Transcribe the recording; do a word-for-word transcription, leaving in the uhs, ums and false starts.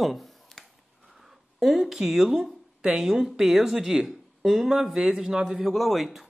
Um. Um quilo tem um peso de uma vezes nove vírgula oito.